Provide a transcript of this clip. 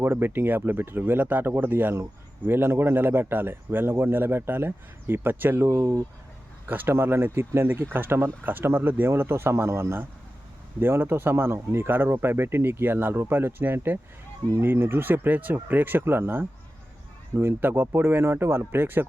కూడా బెట్టింగ్ యాప్లో పెట్టారు. వీళ్ళ తాట కూడా తీయాలి నువ్వు. వీళ్ళని కూడా నిలబెట్టాలి, వీళ్ళని కూడా నిలబెట్టాలి. ఈ పచ్చళ్ళు కస్టమర్లని తిట్టినందుకు కస్టమర్లు దేవుళ్ళతో సమానం అన్న, దేవుళ్ళతో సమానం. నీ కాడ రూపాయి పెట్టి నీకు ఇవాళ 4 రూపాయలు వచ్చినాయంటే నిన్ను చూసే ప్రేక్షకులు అన్న. నువ్వు ఇంత గొప్పోడివైనా అంటే వాళ్ళ ప్రేక్షకులు.